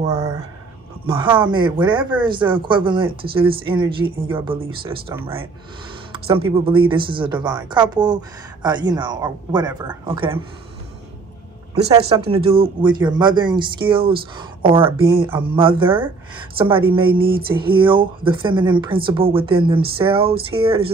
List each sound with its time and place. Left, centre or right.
0.0 s speech: right
11.8 s speech: centre
17.1 s a sound: right
17.5 s speech: centre